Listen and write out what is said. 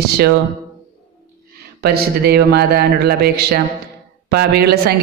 ഈശോ. പരിശുദ്ധ ദൈവമാതാവിനോടുള്ള അപേക്ഷ. പാപികളുടെ.